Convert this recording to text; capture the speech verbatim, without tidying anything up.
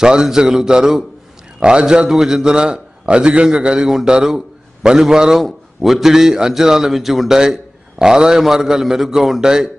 సాధించగలుగుతారు. ఆధ్యాత్మిక చింతన అధికంగా కలిగి ఉంటారు. పనిభారం, ఒత్తిడి అంచనాలు మించి ఉంటాయి. ఆదాయ మార్గాలు మెరుగ్గా ఉంటాయి.